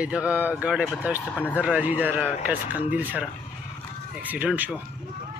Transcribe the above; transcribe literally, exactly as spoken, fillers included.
دغه ګاډی به تاسو ته په نظر راځي، دا کس قندیل سره اکسیډنټ شو.